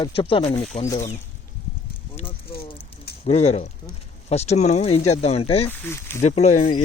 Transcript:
చెప్తానండి మీకు one by one. గురుగారు, ఫస్ట్ మనం ఏం చేద్దామంటే డ్రిప్లో.